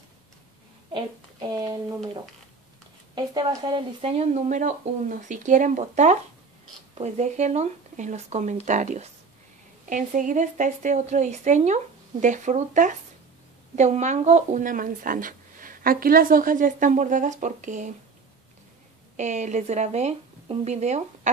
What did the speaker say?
el número. Este va a ser el diseño número 1. Si quieren votar, pues déjenlo en los comentarios. Enseguida está este otro diseño de frutas, de un mango, una manzana. Aquí las hojas ya están bordadas porque les grabé un video.